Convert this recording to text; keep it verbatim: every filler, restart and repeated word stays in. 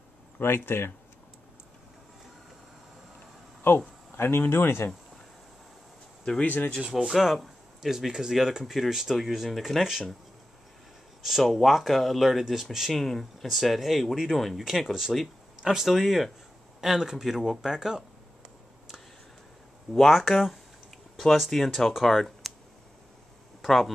Right there. Oh, I didn't even do anything. The reason it just woke up is because the other computer is still using the connection. So Waka alerted this machine and said, hey, what are you doing? You can't go to sleep. I'm still here. And the computer woke back up. Waka plus the Intel card, problem.